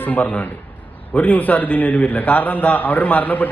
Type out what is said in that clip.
പറഞ്ഞാണ്ട് ഒരു ന്യൂസ് ആരും ഇതിനു വരില്ല. കാരണം എന്താ, അവിടെ മരണപ്പെട്ട.